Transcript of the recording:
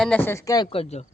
અને સબસ્ક્રાઇબ કરજો.